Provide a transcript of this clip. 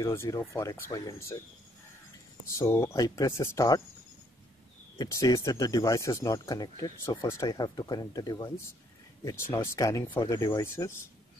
0 for X, Y and Z. So I press start. It says that the device is not connected. So first I have to connect the device. It's now scanning for the devices.